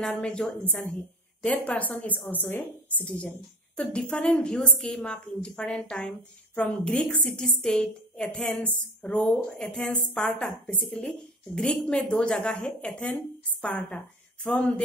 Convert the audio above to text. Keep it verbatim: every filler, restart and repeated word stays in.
में जो इंसान है, that person is also a citizen. तो different views came up in different time from Greek city state, Athens, Rome, Athens, Sparta. Basically Greek में दो जगह है, Athens, Sparta. From.